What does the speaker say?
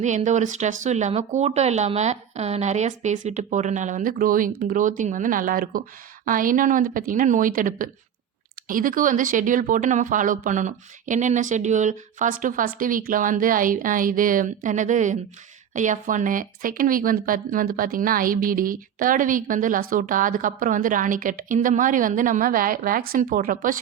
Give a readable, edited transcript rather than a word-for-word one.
எந்த ஒரு ஸ்ட்ரெஸ்ஸும் இல்லாமல், கூட்டம் இல்லாமல், நிறையா ஸ்பேஸ் விட்டு போடுறதுனால வந்து க்ரோத்திங் வந்து நல்லாயிருக்கும். இன்னொன்று வந்து பார்த்திங்கன்னா நோய் தடுப்பு. இதுக்கு வந்து ஷெட்யூல் போட்டு நம்ம ஃபாலோ பண்ணணும். என்னென்ன ஷெட்யூல்? ஃபஸ்ட்டு வீக்கில் வந்து இது என்னது F1, second week வந்து பார்த்திங்கன்னா IPD, third week வந்து லசோட்டா, அதுக்கப்புறம் வந்து ராணிக்கெட். இந்த மாதிரி வந்து நம்ம வேக்சின் போடுறப்போ.